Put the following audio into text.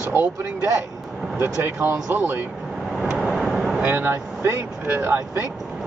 Opening day, the Tacons Little League, and I think.